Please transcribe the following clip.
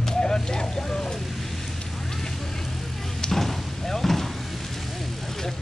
Got you.